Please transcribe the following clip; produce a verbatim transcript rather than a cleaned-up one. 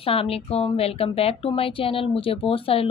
अस्सलाम वालेकुम, welcome back to my channel। मुझे बहुत सारे।